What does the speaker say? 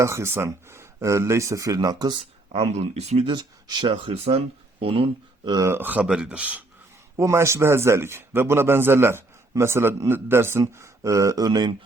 Şahisan leyse fiil nakıs, Amrun ismidir. Şahisan onun haberidir. Ve ma eşbehe zalik ve buna benzerler. Mesela dersin örneğin.